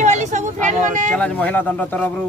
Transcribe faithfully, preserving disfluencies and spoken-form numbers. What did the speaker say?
ହୋଲି ସବୁ ଫ୍ରେଣ୍ଡ ମାନେ। ଚ୍ୟାଲେଞ୍ଜ ମହିଳା ଦଣ୍ଡ ତରଫରୁ।